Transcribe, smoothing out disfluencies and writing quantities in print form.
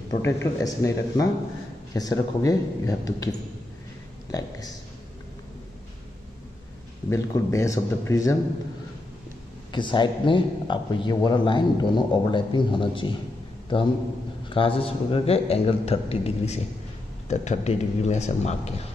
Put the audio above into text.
Protector ऐसे नहीं रखना, कैसे रखोगे, you have to keep like this, बिल्कुल base of the prism के साइड में आपको ये वाला लाइन दोनों ओवरलैपिंग होना चाहिए। तो हम कहाँ से शुरू करके एंगल 30 डिग्री से, तो 30 डिग्री में ऐसे मार्क किया।